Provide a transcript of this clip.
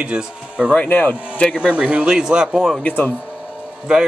But right now, Jacob Embry, who leads lap 1, gets some very